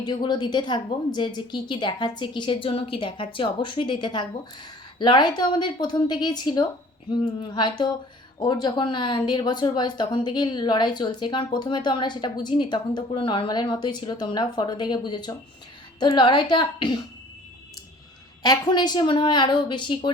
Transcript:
ভিডিওগুলো দিতে থাকবো, যে যে কী কী দেখাচ্ছে, কিসের জন্য কি দেখাচ্ছে, অবশ্যই দিতে থাকবো। লড়াই তো আমাদের প্রথম থেকেই ছিল, হয়তো ওর যখন 1.5 বছর বয়স তখন থেকেই লড়াই চলছে। কারণ প্রথমে তো আমরা সেটা বুঝিনি, তখন তো পুরো নর্মালের মতোই ছিল, তোমরাও ফটো দেখে বুঝেছো। তো লড়াইটা এখন এসে মনে হয় আরও বেশি করে।